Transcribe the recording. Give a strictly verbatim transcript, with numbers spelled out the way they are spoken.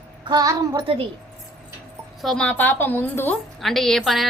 కారం పడుతుంది. సో మా పాప ముందు అంటే ఏ పనైనా.